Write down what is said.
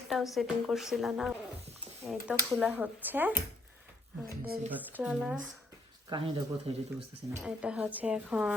এটাও সেটিং করছিল না। এই তো খোলা হচ্ছে আমাদের স্ট্রলার। কাহিনীটা কোথায় এটা তো বুঝতেছি না। এটা হচ্ছে এখন।